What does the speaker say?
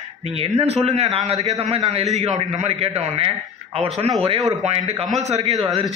நீங்கள் என்னன்னு சொல்லுங்கள், நாங்கள் அதுக்கேற்ற மாதிரி நாங்கள் எழுதிக்கிறோம் அப்படின்ற மாதிரி கேட்ட உடனே அவர் சொன்ன ஒரே ஒரு பாயிண்ட், கமல் சாருக்கே இது ஒரு அதிர்ச்சி.